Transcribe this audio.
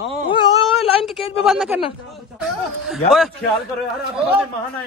ओए ओए ओए, लाइन के केज में बंद ना करना। यार ख्याल करो यार, आप मेहमान आए।